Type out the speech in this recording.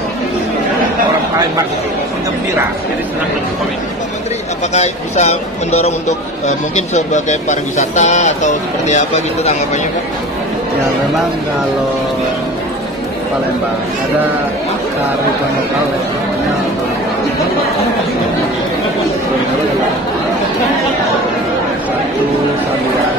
Orang Palembang itu penggembira, jadi senang dengan komedi. Pak Menteri, apakah bisa mendorong untuk mungkin sebagai pariwisata atau seperti apa gitu tanggapannya, Pak? Ya memang kalau Palembang ada kearifan lokal yang namanya satu sandiwara.